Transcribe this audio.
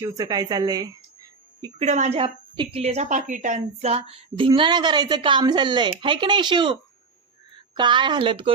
शिवचं काय चाललंय इकडं? माझ्या टिकल्याच्या पाकिटांचा धिंगाणा करायचं काम चाललंय, हाय की नाही शिव? काय हालत?